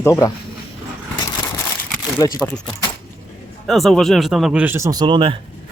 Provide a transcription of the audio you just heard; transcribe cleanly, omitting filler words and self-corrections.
Dobra. Leci paczuszka. Ja zauważyłem, że tam na górze jeszcze są solone.